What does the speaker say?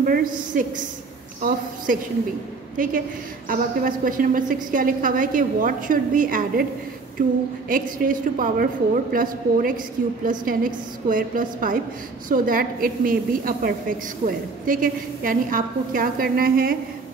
Number 6 of section B. ठीक है, अब आपके पास क्वेश्चन नंबर 6 क्या लिखा हुआ है कि what should be added to x raise to power 4 plus 4x cube plus 10x square plus 5 so that it may be a perfect square. ठीक है, यानी आपको क्या करना है,